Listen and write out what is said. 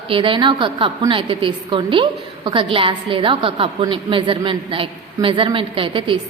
ఏదైనా ఒక కప్పును అయితే తీసుకోండి. ఒక గ్లాస్ లేదా ఒక కప్పుని మెజర్మెంట్కి అయితే.